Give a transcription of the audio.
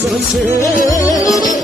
Srce.